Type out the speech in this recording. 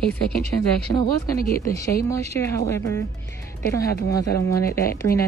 A second transaction. I was going to get the SheaMoisture, however, they don't have the ones that I wanted, that $3.99.